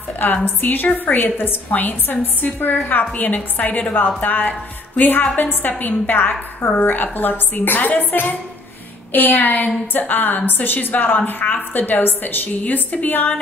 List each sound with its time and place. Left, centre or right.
0.6 s a woman's voice: left